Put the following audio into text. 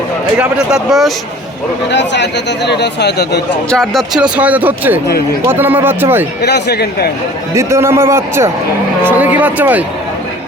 এই গাভিটার দাঁত বয়স? এটা চার দাঁত আছে, এটা ছয় দাঁত হচ্ছে। চার দাঁত ছিল, ছয় দাঁত হচ্ছে। কত নম্বর বাচ্চা ভাই? এটা সেকেন্ড টাইম। দ্বিতীয় নম্বর বাচ্চা। সঙ্গে কি বাচ্চা ভাই?